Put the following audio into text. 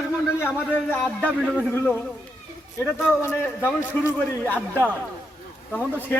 মন্ডলী, আমাদের যে আড্ডা বিনোদনগুলো, এটা তো মানে যখন শুরু করি আড্ডা তখন তো।